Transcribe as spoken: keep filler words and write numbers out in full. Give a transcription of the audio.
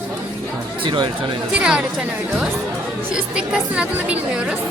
Tiroarytenoideus. Tiroarytenoideus. Şu üstteki kasın adını bilmiyoruz.